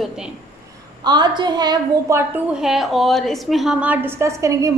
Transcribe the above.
होते हैं। आज जो है वो पार्ट 2 है और इसमें हम आज डिस्कस करेंगे।